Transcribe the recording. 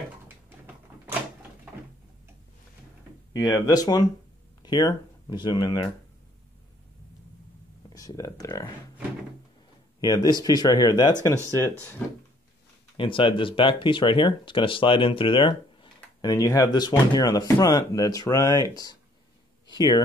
You have this one here. Let me zoom in there. You see that there. You have this piece right here. That's going to sit inside this back piece right here. It's going to slide in through there. And then you have this one here on the front that's right here.